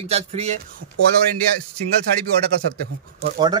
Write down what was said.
Charge free है। All over India single sari भी order कर सकते हो। और ऑर्डर।